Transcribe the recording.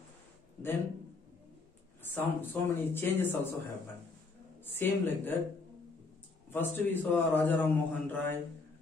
Then so many changes also happened. Same like that. First we saw Raja Ram Mohan Roy.